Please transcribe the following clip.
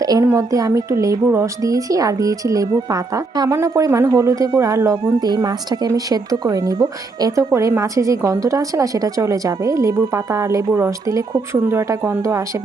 তো এর মধ্যে আমি একটু লেবুর রস দিয়েছি আর দিয়েছি লেবুর পাতা। সামান্য পরিমাণ হলুদের গুঁড়া আর লবণ দিয়ে মাছটাকে আমি সেদ্ধ করে নিব। এত করে মাছের যে গন্ধটা আছে না সেটা চলে যাবে। লেবুর পাতা আর লেবুর রস দিলে খুব সুন্দর একটা গন্ধ আসে।